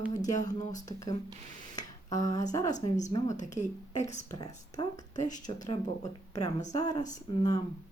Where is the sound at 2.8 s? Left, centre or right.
Left.